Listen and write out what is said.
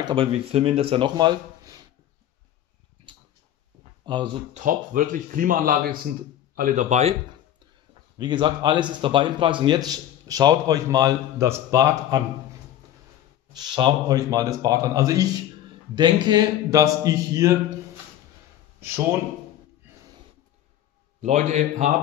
Aber wir filmen das ja nochmal. Also top, wirklich, Klimaanlage sind alle dabei. Wie gesagt, alles ist dabei im Preis. Und jetzt schaut euch mal das Bad an. Schaut euch mal das Bad an. Also ich denke, dass ich hier schon Leute habe.